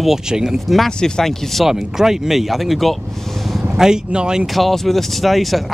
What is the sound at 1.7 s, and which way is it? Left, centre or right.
Speech, centre.